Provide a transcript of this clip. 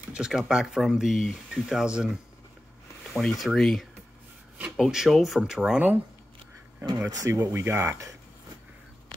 Just got back from the 2023 boat show from Toronto. And let's see what we got.